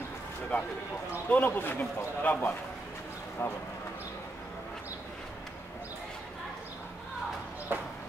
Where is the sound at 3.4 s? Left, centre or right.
Left.